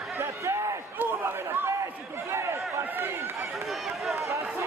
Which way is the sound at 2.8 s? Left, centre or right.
Right.